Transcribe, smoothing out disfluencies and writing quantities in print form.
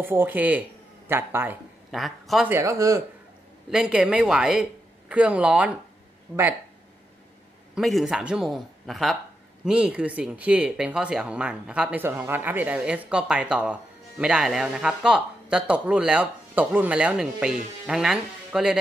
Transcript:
4K จัดไปนะข้อเสียก็คือ เล่นเกมไม่ไหว เครื่องร้อน แบต ไม่ถึง 3 ชั่วโมงนะครับ นี่คือสิ่งที่เป็นข้อเสียของมันนะครับ ในส่วนของการอัปเดต iOS ก็ไปต่อไม่ได้แล้วนะครับ ก็จะตกรุ่นแล้วตกรุ่นมาแล้ว 1 ปี ดังนั้นก็เรียกได้